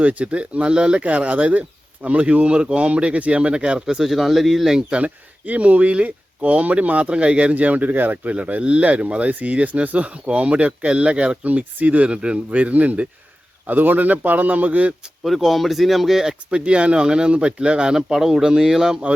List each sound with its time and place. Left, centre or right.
0.0 s speech: right
3.8 s speech: centre
4.9 s a man's voice: right
15.2 s speech: centre
16.5 s speech: right
17.9 s speech: centre